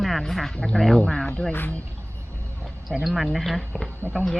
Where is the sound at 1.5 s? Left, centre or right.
Left.